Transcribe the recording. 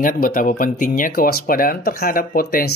Ingat betapa pentingnya kewaspadaan terhadap potensi.